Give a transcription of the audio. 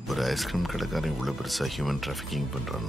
ஒரு ஐஸ்கிரீம் கடைக்காரன் இவ்வளோ பெருசாக ஹியூமன் டிராஃபிக்கிங் பண்ணுறான்.